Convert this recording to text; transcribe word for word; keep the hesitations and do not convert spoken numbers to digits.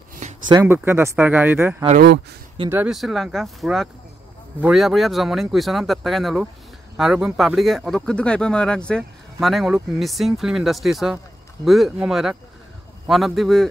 Seng bukka dastar gari de aru interview Sri Lanka pura বঢ়িয়া বঢ়িয়া জমনিং কুৱেশ্যনম তাত তাকাই নলো আৰু বুম পাব্লিকে অদক কাইপে মাৰাক যে মানে ngoluk Mising film industry so bu ngomarak one of the.